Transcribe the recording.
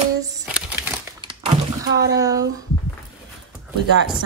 Avocado. We got some.